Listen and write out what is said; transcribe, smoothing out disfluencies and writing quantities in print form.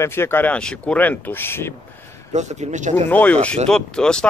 În fiecare an și curentul și Vreau să filmez și această gunoiul și tot ăsta.